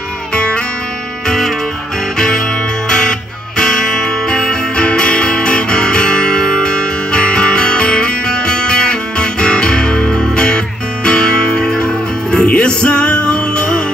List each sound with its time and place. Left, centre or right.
0.3 s music: centre
2.1 s music: centre